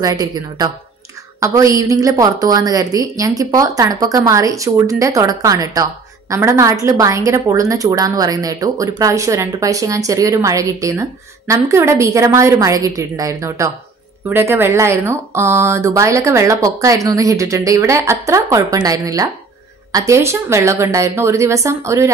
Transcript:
സുഖമായിട്ടിരിക്കുന്നു കേട്ടോ. അപ്പോൾ ഈവനിങ്ങിൽ പുറത്തു പോകാന്ന് കരുതി. ഞങ്ങൾക്കിപ്പോൾ തണുപ്പൊക്കെ മാറി ചൂടിന്റെ തുടക്കമാണ് കേട്ടോ. നമ്മുടെ നാട്ടിൽ ഭയങ്കര പൊള്ളുന്ന ചൂടാന്ന് പറയുന്നത് കേട്ടു. ഒരു പ്രാവശ്യമോ രണ്ട് പ്രാവശ്യം ഞാൻ ചെറിയൊരു മഴ കിട്ടിയെന്ന്. നമുക്കിവിടെ ഭീകരമായൊരു മഴ കിട്ടിയിട്ടുണ്ടായിരുന്നു കേട്ടോ. ഇവിടെയൊക്കെ വെള്ളമായിരുന്നു. ദുബായിലൊക്കെ വെള്ളപ്പൊക്കമായിരുന്നു എന്ന് കേട്ടിട്ടുണ്ട്. ഇവിടെ അത്ര കുഴപ്പമുണ്ടായിരുന്നില്ല, അത്യാവശ്യം വെള്ളമൊക്കെ ഉണ്ടായിരുന്നു. ഒരു ദിവസം ഒരു